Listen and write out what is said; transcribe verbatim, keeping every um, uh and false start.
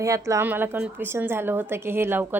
ह्यातलं आम्हाला कन्फ्युजन झालं होतं की हे लावू का.